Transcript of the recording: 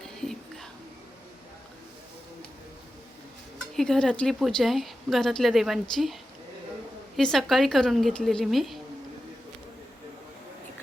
ही बघा, ही घरातली पूजा आहे, घरातल्या देवांची. ही सकाळी करून घेतलेली मी.